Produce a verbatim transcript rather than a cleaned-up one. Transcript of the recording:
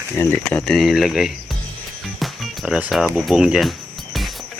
Yan, dito natin nilagay para sa bubong dyan.